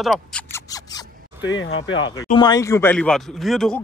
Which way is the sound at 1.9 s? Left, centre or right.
Centre.